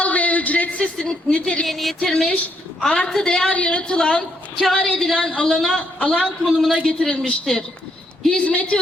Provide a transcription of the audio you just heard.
Ve ücretsiz niteliğini yitirmiş, artı değer yaratılan, kâr edilen alan konumuna getirilmiştir. Hizmeti